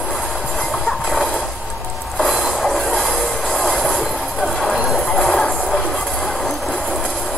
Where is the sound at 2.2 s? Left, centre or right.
Centre.